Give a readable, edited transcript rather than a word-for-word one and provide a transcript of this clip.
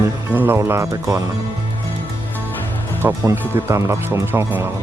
เราลาไปก่อนนะครับ ขอบคุณที่ติดตามรับชมช่องของเรา